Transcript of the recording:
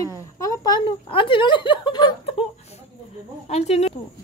Ala, paano? Ang sinuli naman to. Ang sinuli.